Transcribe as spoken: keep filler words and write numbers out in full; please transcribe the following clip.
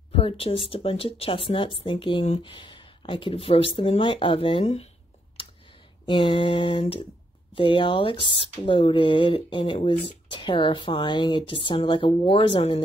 Purchased a bunch of chestnuts thinking I could roast them in my oven, and they all exploded, and it was terrifying. It just sounded like a war zone in there.